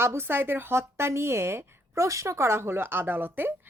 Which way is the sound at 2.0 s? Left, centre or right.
Right.